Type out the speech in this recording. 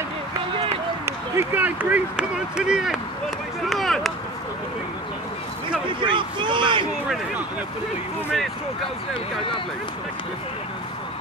Keep going, Greens, come on to the end. Come on. Come on, Greens. We've got about 4 in it. 4 minutes, 4 goals. There we go, lovely.